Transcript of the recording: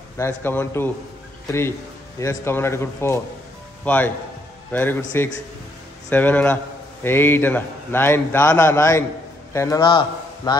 Nice, come on 2 3, yes, come on, good 4 5, very good 6 7 అన్నా, 8 అన్నా, 9 దానా, 9 10 అన్నా, 9.